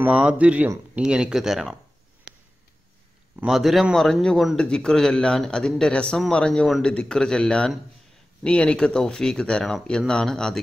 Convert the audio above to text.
മാധുര്യം നീ എനിക്ക് തരണം. മധുരം അറിഞ്ഞുകൊണ്ട് ദിക്ർ ചൊല്ലാൻ, അതിന്റെ രസം അറിഞ്ഞുകൊണ്ട് ദിക്ർ ചൊല്ലാൻ നീ എനിക്ക് തൗഫീക്ക് തരണം എന്നാണ് ആ.